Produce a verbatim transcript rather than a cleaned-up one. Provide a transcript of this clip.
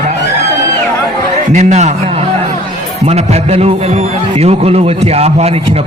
నిన్న మన పెద్దలు, యువకులు వచ్చి ఆహ్వానించిన.